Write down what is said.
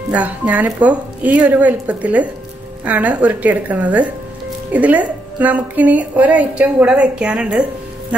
ഞാനിപ്പോൾ ഈ ഒരു വലിപ്പത്തിൽ ആണ് ഉരുട്ടിയെടുക്കുന്നത്. ഇതിൽ നമുക്കിനി ഒരൈറ്റം കൂടെ വെക്കാനുണ്ട്.